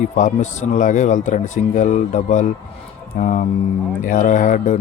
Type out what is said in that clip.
ఈ ఫార్మేషన్ లాగే వెళ్తారండి. Single, double, arrow head.